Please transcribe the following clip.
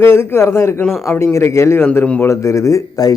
எதுக்கு விரதம் இருக்கணும் அப்படிங்கிற கேள்வி வந்துடும் போல தெரியுது. தயவு.